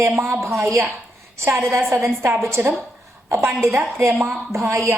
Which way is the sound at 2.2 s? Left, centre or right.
Right.